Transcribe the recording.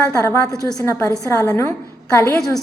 తర్వాత చూసిన పరిసరాలను కలియజూసి.